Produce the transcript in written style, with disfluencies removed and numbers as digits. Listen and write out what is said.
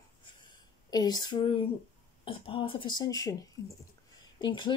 is through the path of ascension, including.